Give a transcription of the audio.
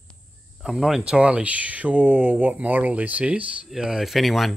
I'm not entirely sure what model this is. If anyone